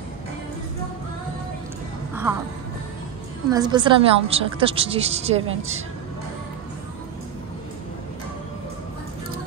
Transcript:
Aha. Ona jest bez ramionczek, też 39.